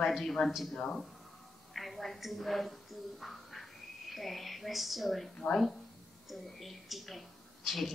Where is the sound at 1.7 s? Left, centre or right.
Centre.